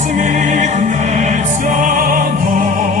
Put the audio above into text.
Усміхнеться.